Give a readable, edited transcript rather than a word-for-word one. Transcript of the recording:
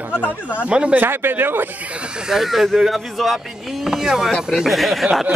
Manda um beijo. Se arrependeu? Se arrependeu, já avisou rapidinho, mano.